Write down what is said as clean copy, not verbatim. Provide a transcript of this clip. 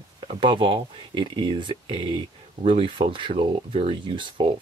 Above all, it is a really functional, very useful